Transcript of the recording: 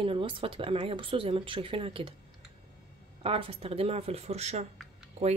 ان الوصفة تبقى معايا. بصوا زي ما أنتم شايفينها كده، اعرف استخدمها في الفرشة كويس.